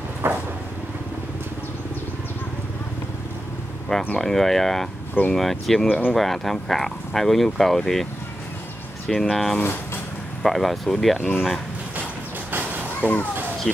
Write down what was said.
Và mọi người cùng chiêm ngưỡng và tham khảo. Ai có nhu cầu thì xin gọi vào số điện này 09.